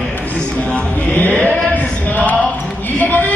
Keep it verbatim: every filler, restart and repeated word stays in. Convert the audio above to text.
있습니다. 예, 알겠습니다. 이번에.